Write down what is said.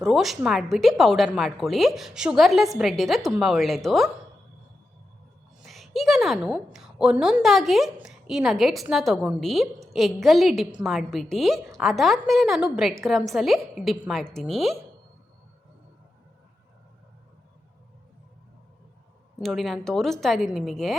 Roast ಮಾಡಿಬಿಟ್ಟು powder ಮಾಡ್ಕೊಳ್ಳಿ. Sugarless bread ಇದ್ದರೆ ತುಂಬ ಒಳ್ಳೆಯದು. ಈಗ ನಾನು ಒಂದೊಂದಾಗೆ ಈ ನಗೆಟ್ಸ್ನ ತೊಗೊಂಡು ಎಗ್ಗಲ್ಲಿ ಡಿಪ್ ಮಾಡಿಬಿಟ್ಟು ಅದಾದಮೇಲೆ ನಾನು ಬ್ರೆಡ್ ಕ್ರಮ್ಸಲ್ಲಿ ಡಿಪ್ ಮಾಡ್ತೀನಿ. ನೋಡಿ, ನಾನು ತೋರಿಸ್ತಾ ಇದ್ದೀನಿ ನಿಮಗೆ.